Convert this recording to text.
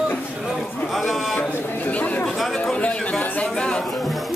הלאה, תודה לכל מי שבא.